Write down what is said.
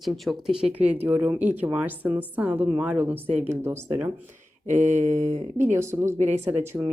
İçin çok teşekkür ediyorum. İyi ki varsınız. Sağ olun, var olun sevgili dostlarım. Biliyorsunuz bireysel açılım.